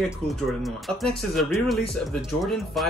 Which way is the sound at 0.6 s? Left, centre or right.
Centre.